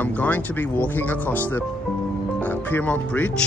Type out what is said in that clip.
I'm going to be walking across the Pyrmont Bridge.